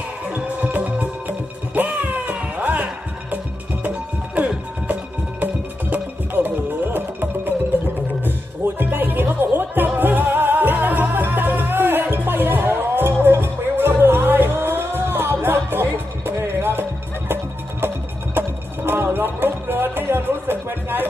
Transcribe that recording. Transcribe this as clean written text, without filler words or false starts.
โอ้โห โอ้โหใกล้เคียงครับโอ้โหจับพุ่งและแล้วเขาก็จับเปลี่ยนไปแล้ว ปิวแล้วตาย แล้วทิ้งนี่ครับ อ้าวลองลุกเดินที่จะรู้สึกเป็นไง